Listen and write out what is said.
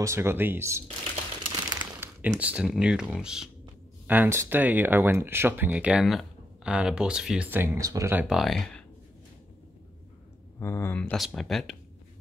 Also got these instant noodles. And today I went shopping again and I bought a few things. What did I buy? That's my bed.